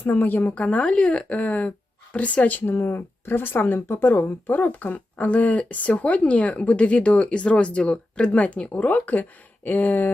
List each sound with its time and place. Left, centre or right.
0.0 s speech: left